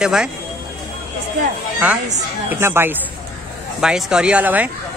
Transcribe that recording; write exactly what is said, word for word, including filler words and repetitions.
भाई? इसका हाँ कितना? बाईस बाईस का। और ये वाला भाई?